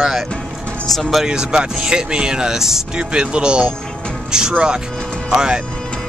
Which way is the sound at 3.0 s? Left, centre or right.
Right.